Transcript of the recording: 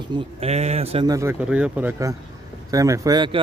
Haciendo el recorrido por acá. Se me fue acá.